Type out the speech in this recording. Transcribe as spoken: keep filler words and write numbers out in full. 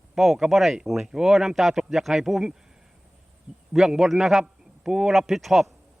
เป้าก็บ่ได้ เลย โอ้น้ำตาตกอยากให้ผู้ เบื้องบนนะครับ ผู้รับผิดชอบ